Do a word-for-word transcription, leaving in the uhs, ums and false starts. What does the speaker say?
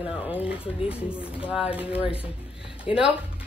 Our own traditions for our generation, you know?